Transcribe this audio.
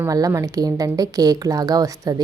వల్ల మనకి ఏంటంటే కేక్ లాగా వస్తుంది.